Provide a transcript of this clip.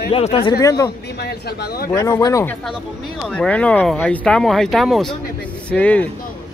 Ya lo están sirviendo. Dimas El Salvador. Bueno, bueno. Que ha estado conmigo, ¿verdad? Bueno, ahí estamos, ahí estamos. Sí.